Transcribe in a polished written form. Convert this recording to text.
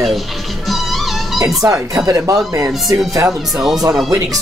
And sorry, Cuphead and Mugman soon found themselves on a winning